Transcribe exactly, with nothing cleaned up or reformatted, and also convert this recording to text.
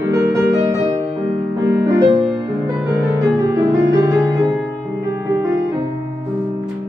(no speech)